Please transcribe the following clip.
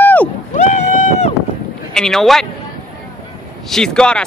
Woo! And you know what? She's got a